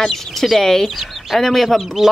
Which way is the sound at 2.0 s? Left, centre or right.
Centre.